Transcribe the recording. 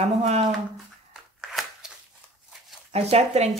Vamos a echar 30.